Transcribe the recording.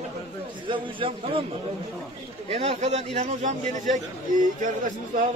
Size uyacağım, tamam mı? En arkadan İlhan Hocam gelecek. İki arkadaşımız daha.